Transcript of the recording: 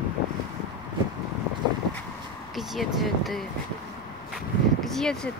Где цветы? Где цветы?